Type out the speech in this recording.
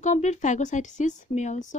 Complete phagocytosis may also